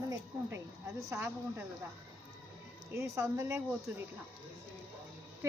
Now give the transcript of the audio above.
ఎక్కువ ఉంటాయి, అది సాపుగా ఉంటుంది కదా, ఇది సందులే పోతుంది ఇట్లా.